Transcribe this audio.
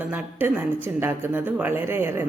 നട്ട് നനച്ചുണ്ടാക്കുന്നത് വളരെയേറെ.